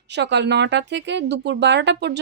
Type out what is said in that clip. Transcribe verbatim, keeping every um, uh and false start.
সকাল নটা থেকে দুপুর বারোটা পর্যন্ত।